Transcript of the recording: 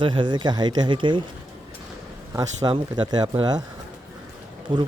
সাথে থেকে হাইটে হাইটেই আসলাম, যাতে আপনারা পুরো।